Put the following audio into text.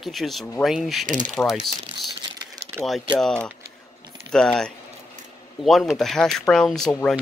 Packages range in prices. Like, the one with the hash browns will run